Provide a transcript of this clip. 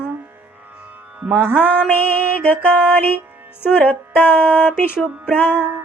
महामेघकाली सुरक्तापि शुभ्रा.